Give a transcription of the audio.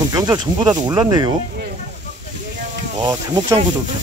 명절 전보다도 올랐네요. 와, 대목장보다 더.